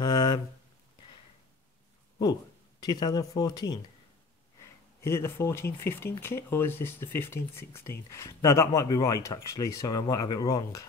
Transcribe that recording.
Oh, 2014. Is it the 14-15 kit or is this the 15-16? No, that might be right actually. Sorry, I might have it wrong.